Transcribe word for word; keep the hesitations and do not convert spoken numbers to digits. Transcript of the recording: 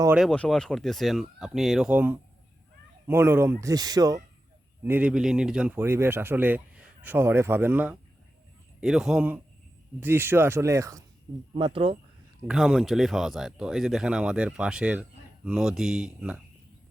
শহরে বসবাস করতেছেন, আপনি এরকম মনোরম দৃশ্য, নিরিবিলি নির্জন পরিবেশ আসলে শহরে পাবেন না। এরকম দৃশ্য আসলে একমাত্র গ্রাম অঞ্চলেই পাওয়া যায়। তো এই যে দেখেন আমাদের পাশের নদী না।